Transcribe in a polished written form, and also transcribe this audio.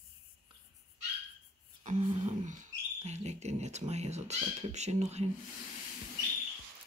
Ich lege den jetzt mal hier so zwei Püppchen noch hin.